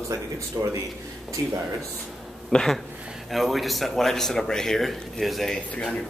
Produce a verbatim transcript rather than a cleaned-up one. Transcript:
Looks like it could store the T-virus. And what we just set, what I just set up right here is a three hundred.